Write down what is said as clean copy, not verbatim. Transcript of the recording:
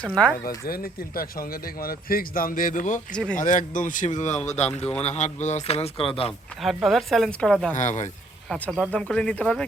না। যে নি তিনটা একসঙ্গে দেখ, মানে ফিক্স দাম দিয়ে দেবো। জি ভাই। আর একদম সীমিত দাম দেবো, মানে হাট বাজার চ্যালেঞ্জ করা দাম। হাট বাজার চ্যালেঞ্জ করা দাম। হ্যাঁ ভাই। আচ্ছা, দরদাম করে নিতে পারবে।